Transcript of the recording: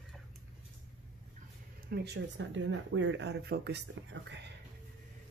Make sure it's not doing that weird out of focus thing. Okay.